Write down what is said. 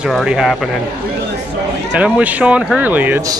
Are already happening. And I'm with Sean Hurley. It's